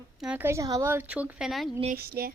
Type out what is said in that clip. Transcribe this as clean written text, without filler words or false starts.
Arkadaşlar, hava çok fena güneşli.